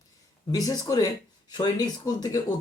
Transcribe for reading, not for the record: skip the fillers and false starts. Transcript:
বিশেষ করে সৈনিক স্কুল থেকে।